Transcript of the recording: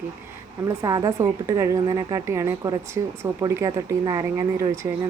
നമ്മൾ സാധാ സോപ്പിട്ട് കഴുകുന്നതിനെക്കാട്ടിയാണ് കുറച്ച് സോപ്പ് പൊടിക്കകത്തോട്ട് ഈ നാരങ്ങാ നീര് ഒഴിച്ച് കഴിഞ്ഞാൽ.